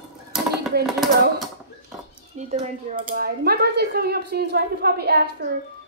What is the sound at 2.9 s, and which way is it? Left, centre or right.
A woman's voice, right.